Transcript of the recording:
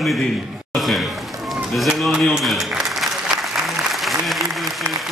תלמידים לכם, וזה לא אני אומר. זה יגידו לכם.